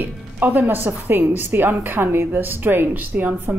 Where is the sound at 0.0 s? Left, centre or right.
Right.